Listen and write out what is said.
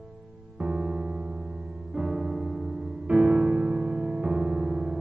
(no speech)